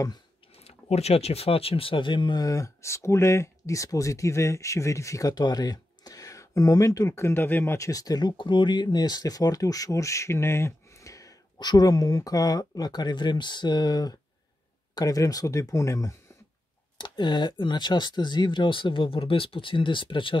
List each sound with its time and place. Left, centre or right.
2.0 s speech: left
2.4 s speech: left
5.3 s speech: left
7.7 s speech: left
17.0 s speech: left